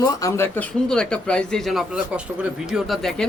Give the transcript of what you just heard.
আমরা একটা সুন্দর একটা প্রাইস দিই যেন আপনারা কষ্ট করে ভিডিওটা দেখেন।